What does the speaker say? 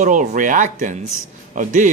Total reactance of this.